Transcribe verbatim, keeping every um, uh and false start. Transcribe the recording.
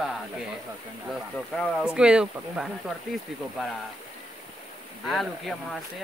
Que los tocaba un, Scooby-Doo, papá. Un punto artístico para algo que íbamos a hacer.